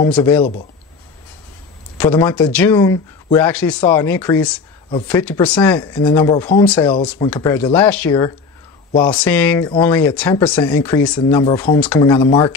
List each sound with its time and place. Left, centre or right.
0.0 s speech: centre
2.0 s speech: centre